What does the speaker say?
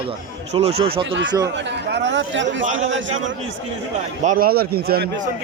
1600, 1700, 12,000 কিনছেন।